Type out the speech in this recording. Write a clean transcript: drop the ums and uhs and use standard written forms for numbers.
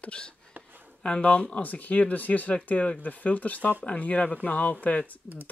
En dan als ik hier, dus hier selecteer ik de filterstap en hier heb ik nog altijd.